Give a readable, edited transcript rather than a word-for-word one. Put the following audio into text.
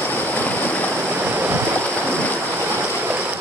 (no speech)